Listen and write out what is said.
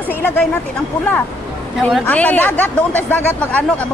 Kasi ilagay natin ang pula. Hindi. Ang sa dagat, doon tayo sa dagat mag ano.